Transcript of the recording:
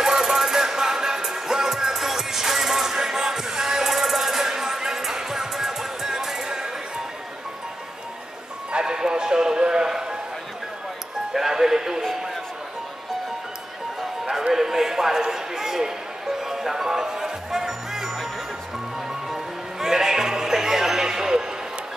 I just want to show the world that I really do this. And I really make quality street music. You know what I'm talking about? And it ain't no mistake that I'm this good.